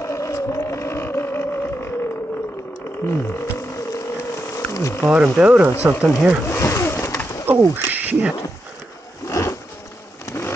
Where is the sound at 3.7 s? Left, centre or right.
Left.